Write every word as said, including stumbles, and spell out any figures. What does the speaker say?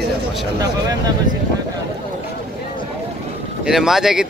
माशाअल्लाह। इन्हें माजा की।